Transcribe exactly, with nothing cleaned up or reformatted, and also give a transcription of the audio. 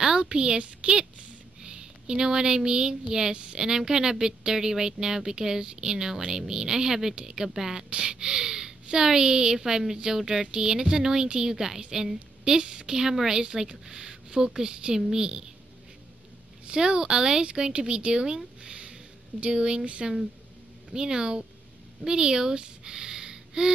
L P S Skits. You know what I mean? Yes, and I'm kinda a bit dirty right now because, you know what I mean, I haven't taken a bath. Sorry if I'm so dirty, and it's annoying to you guys, and this camera is like focused to me. So, Alea is going to be doing, doing some, you know, videos.